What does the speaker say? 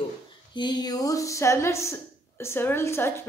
He used several such.